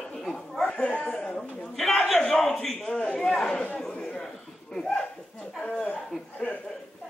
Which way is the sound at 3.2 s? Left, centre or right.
Centre.